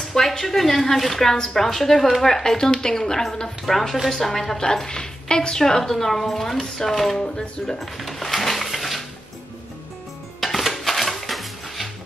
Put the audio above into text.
White sugar and then 100 grams brown sugar. However, I don't think I'm gonna have enough brown sugar, so I might have to add extra of the normal one. So let's do that.